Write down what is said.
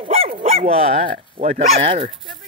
What? What's the matter?